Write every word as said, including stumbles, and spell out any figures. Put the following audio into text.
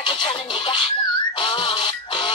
귀찮으니까.